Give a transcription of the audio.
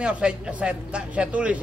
Saya tulis.